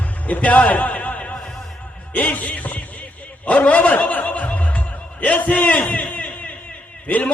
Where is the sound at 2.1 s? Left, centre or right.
Left.